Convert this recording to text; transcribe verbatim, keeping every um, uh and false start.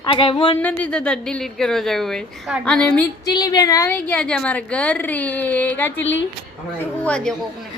આ કઈ ફોન નથી થતો ડિલીટ કરવો જવું હોય. અને મિચીલી બેન આવી ગયા છે અમારા ઘરે. કાચીલી. હુવા દો કોકને.